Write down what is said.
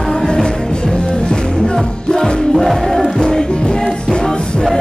You know darn well when you cast your spell.